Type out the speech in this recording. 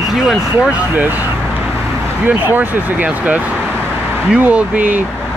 If you enforce this against us, you will be